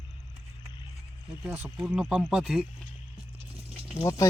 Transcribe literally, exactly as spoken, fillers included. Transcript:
ते असं पूर्ण पंपात हे वता.